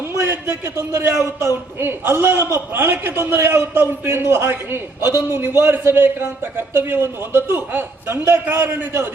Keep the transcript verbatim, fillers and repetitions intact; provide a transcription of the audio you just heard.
ನಮ್ಮ ಯಜ್ಞಕ್ಕೆ ತೊಂದರೆ ಆಗುತ್ತಾ ಉಂಟು, ಅಲ್ಲ ನಮ್ಮ ಪ್ರಾಣಕ್ಕೆ ತೊಂದರೆ ಆಗುತ್ತಾ ಉಂಟು ಎನ್ನುವ ಹಾಗೆ ಅದನ್ನು ನಿವಾರಿಸಬೇಕಂತ ಕರ್ತವ್ಯವನ್ನು ಹೊಂದದ್ದು ದಂಡಕಾರಣ್ಯದ.